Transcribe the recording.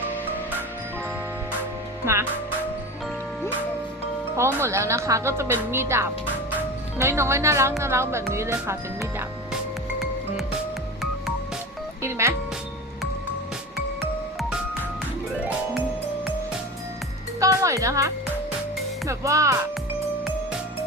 มา พอหมดแล้วนะคะ ก็จะเป็นมีดดาบ น้อยๆน่ารักน่ารักแบบนี้เลยค่ะ เป็นมีดดาบ กินไหม ก็อร่อยนะคะ แบบว่า